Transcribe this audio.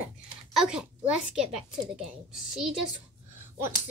Okay, let's get back to the game. She just wants to.